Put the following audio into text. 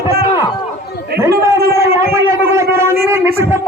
250 అడుగుల దూరాన్ని నిమిషం.